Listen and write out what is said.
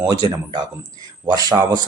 മോചനമുണ്ടാകും. വർഷാവസാനം.